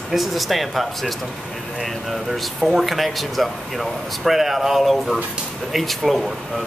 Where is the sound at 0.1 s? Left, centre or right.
Centre.